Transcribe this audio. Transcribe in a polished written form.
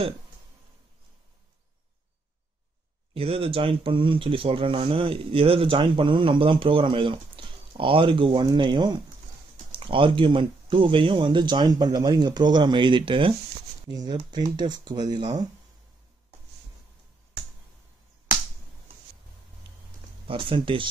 எதை எதை ஜாயின் பண்ணணும்னு சொல்லி சொல்கிறேன் நான். எதை எதை ஜாயின் பண்ணணும்னு நம்ம தான் ப்ரோக்ராம் எழுதணும். ஆர்கு ஒன்னையும் ஆர்கியூமெண்ட் டூவையும் வந்து ஜாயின் பண்ணுற மாதிரி இங்கே ப்ரோக்ராம் எழுதிட்டு, இங்கே பிரிண்ட்எஃப்க்கு பதிலாக பர்சன்டேஜ்.